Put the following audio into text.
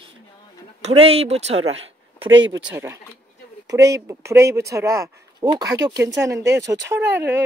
브레이브 철화, 브레이브 철화, 브레이브 철화. 오, 가격 괜찮은데 저 철화를.